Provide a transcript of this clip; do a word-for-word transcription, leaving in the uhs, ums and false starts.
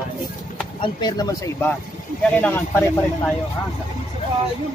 Unfair naman sa iba. Kaya kailangan pare-pares tayo, ha?